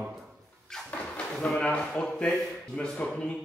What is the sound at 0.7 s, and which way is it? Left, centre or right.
Speech, centre.